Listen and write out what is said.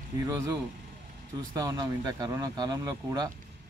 ఈరోజు చూస్తూ ఉన్నాం, ఇంత కరోనా కాలంలో కూడా.